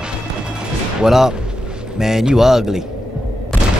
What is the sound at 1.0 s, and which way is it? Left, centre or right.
Speech, centre.